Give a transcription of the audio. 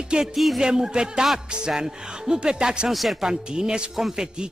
Και τι δεν μου πετάξαν. Μου πετάξαν σερπαντίνες, κομφετί.